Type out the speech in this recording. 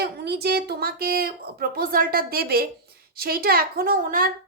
উনি যে তোমাকে প্রপোজালটা দেবে সেইটা এখনও ওনার।